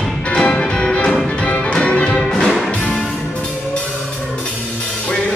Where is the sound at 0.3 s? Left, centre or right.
Centre.